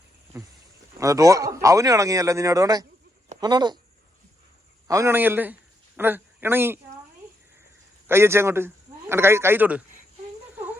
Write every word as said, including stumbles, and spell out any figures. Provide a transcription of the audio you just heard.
ഉം. അത് ടോ- അവനും ഇണങ്ങിയല്ലേ നിന്നോട്? അവിടെ കണ്ടോടെ, അവനും ഇണങ്ങിയല്ലേ? അവിടെ ഇണങ്ങി. കൈ വെച്ചേ അങ്ങോട്ട്. അങ്ങോട്ട് കൈ കൈ തൊട്.